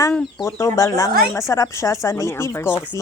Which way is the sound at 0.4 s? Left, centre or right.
Left.